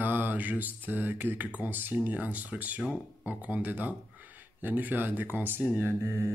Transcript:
Juste quelques consignes, instructions aux candidats، يعني فيها des consignes يعني.